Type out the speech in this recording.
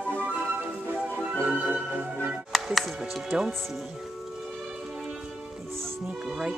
This is what you don't see. They sneak right